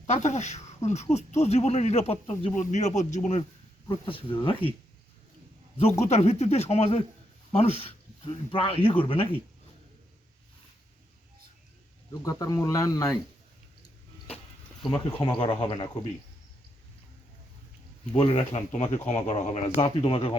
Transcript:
তার তো একটা সুস্থ জীবনের নিরাপত্তা জীবন, নিরাপদ জীবনের প্রত্যাশা দেবে নাকি? যোগ্যতার ভিত্তিতে সমাজের মানুষ ইয়ে করবে নাকি? যোগ্যতার মূল্যায়ন নাই। তোমাকে ক্ষমা করা হবে না কবি, বলে রাখলাম, তোমাকে ক্ষমা করা হবে না, জাতি তোমাকে ক্ষমা।